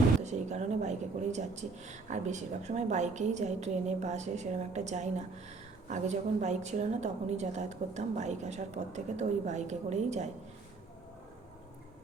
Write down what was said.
তো সেই কারণে বাইকে করেই যাচ্ছি। আর বেশিরভাগ সময় বাইকেই যাই, ট্রেনে বাসে সেরকম একটা যাই না। আগে যখন বাইক ছিল না তখনই যাতায়াত করতাম, বাইক আসার পর থেকে তো ওই বাইকে করেই যাই।